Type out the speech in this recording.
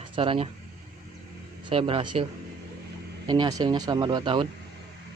Caranya saya berhasil. Ini hasilnya selama 2 tahun.